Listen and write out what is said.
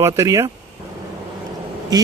Batería. Y